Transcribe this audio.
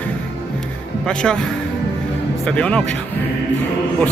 Pašā stadiona augšā.